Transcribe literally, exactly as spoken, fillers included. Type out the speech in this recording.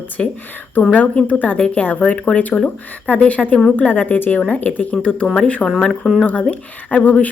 হচ্ছে, তোমরাও কিন্তু তাদেরকে অ্যাভয়েড করে চলো, তাদের সাথে মুখ লাগাতে যেও না, এতে কিন্তু তোমারই সম্মান ক্ষুণ্ণ হবে আর ভবিষ্যৎ।